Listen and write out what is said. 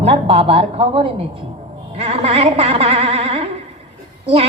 আপনার বাবার খবর এনেছি। আমার বাবা।